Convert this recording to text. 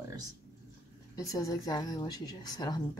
It says exactly what she just said on the